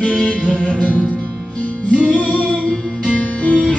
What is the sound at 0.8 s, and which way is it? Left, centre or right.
Music, left.